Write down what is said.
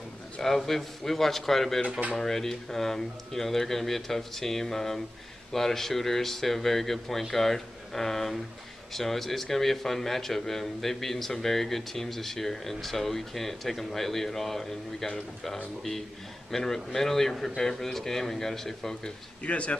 We've watched quite a bit of them already. You know, they're going to be a tough team. A lot of shooters. They have a very good point guard. So it's going to be a fun matchup. They've beaten some very good teams this year, and so we can't take them lightly at all. And we got to be mentally prepared for this game and got to stay focused. You guys have